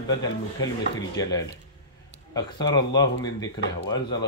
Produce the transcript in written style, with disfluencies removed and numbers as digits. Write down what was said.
بدل من كلمة الجلالة. أكثر الله من ذكرها وأنزل.